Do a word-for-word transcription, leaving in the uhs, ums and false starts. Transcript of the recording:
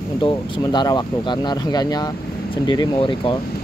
Untuk sementara waktu karena rangkanya sendiri mau recall.